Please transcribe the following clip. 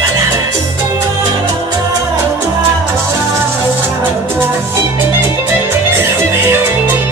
Palabras. De Romeo.